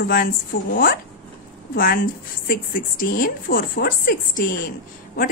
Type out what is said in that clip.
1 4, 1 6 16, 4 4 16. What